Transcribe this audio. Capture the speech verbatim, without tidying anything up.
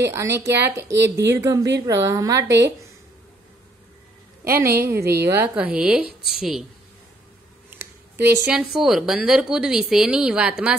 અને ક્યાંક એ ધીર ગંભીર પ્રવાહ માટે એને રેવા કહે છે. ક્વેશ્ચન ફોર, બંદરકૂદ વિશેની વાતમાં.